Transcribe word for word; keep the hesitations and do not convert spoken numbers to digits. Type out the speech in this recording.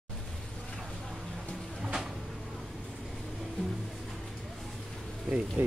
Hey, hey.